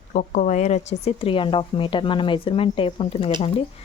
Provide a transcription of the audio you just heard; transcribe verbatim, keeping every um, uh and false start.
ఒక్కో వైర్ వచ్చేసి three and half metre. మన మెజర్మెంట్ టేప్ ఉంటుంది కదండి.